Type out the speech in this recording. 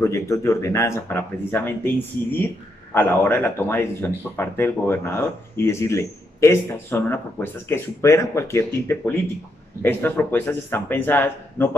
Proyectos de ordenanza para precisamente incidir a la hora de la toma de decisiones por parte del gobernador y decirle: estas son unas propuestas que superan cualquier tinte político. Estas propuestas están pensadas no